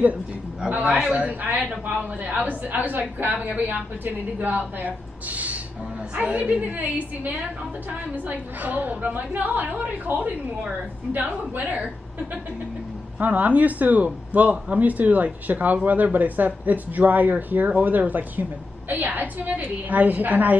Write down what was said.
I went Oh, I outside. Wasn't. I had no problem with it. I was like grabbing every opportunity to go out there. I went outside. I hate being in the AC, man, all the time. It's like cold. I'm like, no, I don't want to be cold anymore. I'm done with winter. I don't know. I'm used to like Chicago weather, but except it's drier here. Over there it was like humid. Oh, yeah, it's humidity. I and I.